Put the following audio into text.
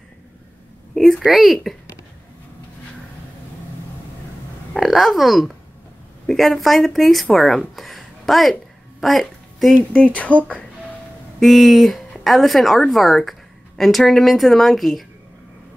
He's great. I love him. We got to find a place for him. But they took the elephant aardvark and turned him into the monkey.